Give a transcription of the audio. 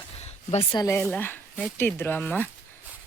ಬಸಳೆ ಎಲ್ಲ ನೆಟ್ಟಿದ್ರು ಅಮ್ಮ.